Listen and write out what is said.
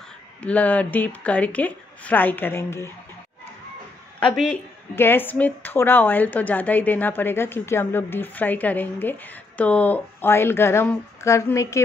Deep करके fry करेंगे। अभी गैस में थोड़ा ऑयल तो ज़्यादा ही देना पड़ेगा क्योंकि हम लोग डीप फ्राई करेंगे। तो ऑयल गरम करने के।